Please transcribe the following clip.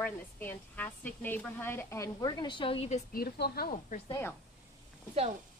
In this fantastic neighborhood, and we're going to show you this beautiful home for sale. So